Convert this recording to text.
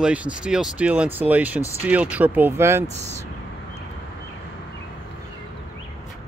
Steel, steel insulation, steel triple vents.